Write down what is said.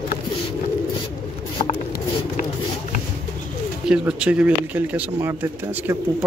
इस बच्चे के भी हल्के हल्के से मार देते हैं, इसके ऊपर।